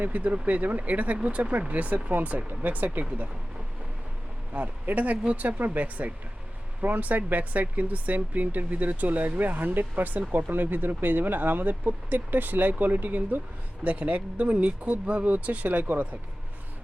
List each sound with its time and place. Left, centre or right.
0.0 s speech: right
4.5 s speech: right
5.5 s speech: right
13.8 s speech: right